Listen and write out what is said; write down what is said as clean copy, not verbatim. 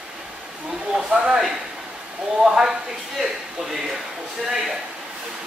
向こう押さないで、こう入ってきて、ここで入れる。押してないから。